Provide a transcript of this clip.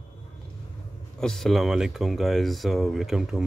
Assalamu alaikum guys, welcome to.